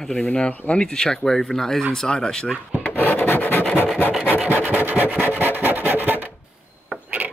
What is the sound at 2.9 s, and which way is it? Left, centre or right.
Rub, left.